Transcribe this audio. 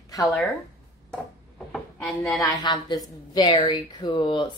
color. And then I have this very cool